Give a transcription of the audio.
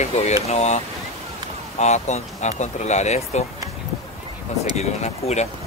El gobierno va a controlar esto, conseguir una cura.